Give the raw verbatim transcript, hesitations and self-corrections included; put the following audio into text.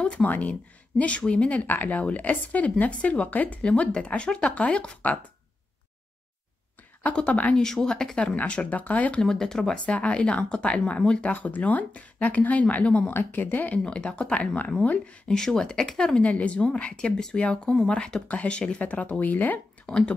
وثمانين. نشوي من الأعلى والأسفل بنفس الوقت لمدة عشر دقائق فقط. أكو طبعا يشوها أكثر من عشر دقائق لمدة ربع ساعة إلى أن قطع المعمول تاخذ لون، لكن هاي المعلومة مؤكدة إنه إذا قطع المعمول انشوت أكثر من اللزوم راح تيبس وياكم وما راح تبقى هشة لفترة طويلة، وأنتم.